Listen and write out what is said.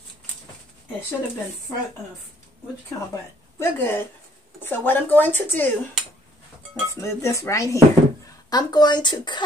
It should have been front of, what you call it, but we're good. So what I'm going to do, let's move this right here. I'm going to cut.